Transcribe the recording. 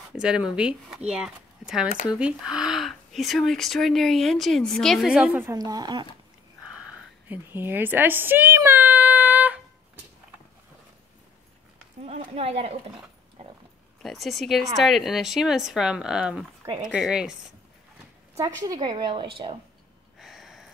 Is that a movie? Yeah. A Thomas movie? He's from Extraordinary Engines. Skiff is also from that. And here's Ashima! No, I gotta open it. Let Sissy get it started. And Ashima's from Great Race. Great Race. It's actually the Great Railway Show.